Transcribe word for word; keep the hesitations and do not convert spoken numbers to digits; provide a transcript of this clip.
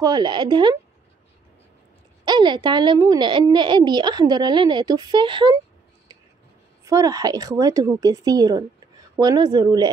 قال أدهم: ألا تعلمون أن أبي أحضر لنا تفاحا؟ فرح إخوته كثيرا ونظروا.